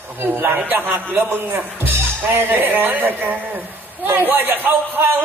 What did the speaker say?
หลังจะหักอยู่แล้วมึงอะ แม่จัดการจัดการ บอกว่าอย่าเข้าข้าง